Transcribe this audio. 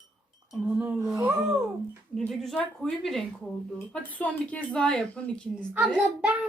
Aman Allah'ım. Ne de güzel koyu bir renk oldu. Hadi son bir kez daha yapın ikiniz de. Abla ben.